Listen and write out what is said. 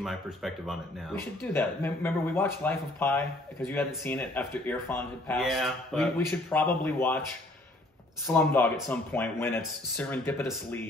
My perspective on it now. We should do that. Remember, we watched Life of Pi because you hadn't seen it after Irrfan had passed. Yeah, but we should probably watch Slumdog at some point when it's serendipitously